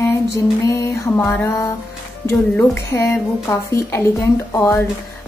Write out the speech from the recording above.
जिनमें हमारा जो लुक है वो काफ़ी एलिगेंट और